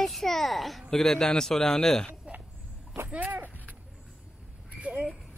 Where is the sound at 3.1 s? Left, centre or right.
Right.